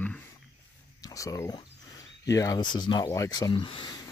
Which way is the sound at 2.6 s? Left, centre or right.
Left.